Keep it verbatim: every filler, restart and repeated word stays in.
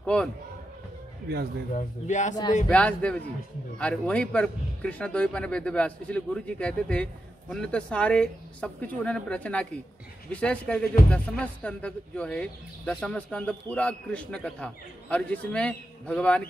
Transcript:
कौन? व्यासदेव। व्यासदेव। व्यासदेव जी। और वहीं पर कृष्ण द्वैपायन वेद व्यास। इसलिए गुरु जी कहते थे, उन्होंने तो सारे सब कुछ उन्होंने रचना की, विशेष करके जो दसम स्कंद जो है, दसम स्कंद पूरा कृष्ण कथा, और जिसमें भगवान।